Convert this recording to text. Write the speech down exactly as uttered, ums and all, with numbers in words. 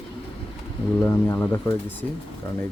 এগুলো আমি আলাদা করে দিছি, কারণ এই।